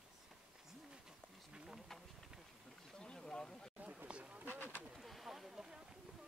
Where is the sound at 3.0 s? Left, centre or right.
Centre.